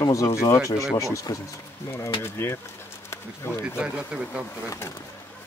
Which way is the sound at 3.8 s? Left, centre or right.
Centre.